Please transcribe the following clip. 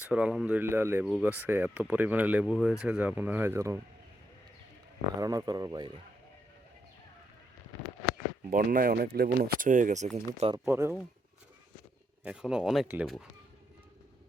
আলহামদুলিল্লাহ লেবু গাছে এত পরিমাণে লেবু হয়েছে যা মনে হয় যেন ধারণা করার বাইরে। বন্যায় অনেক লেবু নষ্ট হয়ে গেছে, কিন্তু তারপরেও এখনো অনেক লেবু।